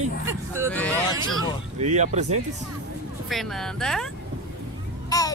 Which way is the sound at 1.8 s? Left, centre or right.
Right.